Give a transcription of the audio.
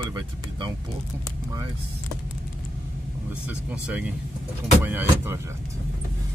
Ele vai trepidar um pouco, mas vamos ver se vocês conseguem acompanhar aí o trajeto.